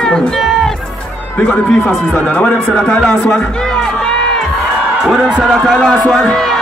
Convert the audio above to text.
We got the PFAS, Mr. Dan. What them say that I last one? What them say that I last one?